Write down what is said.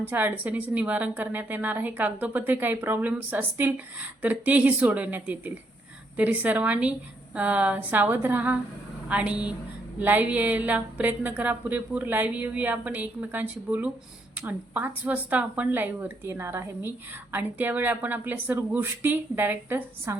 अडचणीचं निवारण करण्यात येणार आहे. कागदोपत्री काही प्रॉब्लेम्स असतील तर तेही सोडवण्यात येतील. तरी सर्वांनी सावध राहा आणि लाईव्ह यायला प्रयत्न करा. पुरेपूर लाईव्ह येऊया, आपण एकमेकांशी बोलू आणि 5 वाजता आपण लाईव्हवरती येणार आहे मी आणि त्यावेळी आपण आपल्या सर्व गोष्टी डायरेक्ट सांगू.